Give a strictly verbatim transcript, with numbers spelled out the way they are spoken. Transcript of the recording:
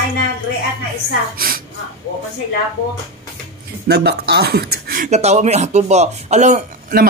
Ay nag-react nga isa. Ah, wa man say labot. Nag-back out. Katawa may ato ba? Alam na.